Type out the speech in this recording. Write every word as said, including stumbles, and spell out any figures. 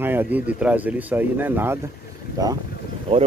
Arranhadinho de trás ali, isso aí não é nada, tá? Agora